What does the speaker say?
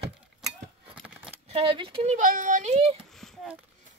خیلی کنی با مامانی؟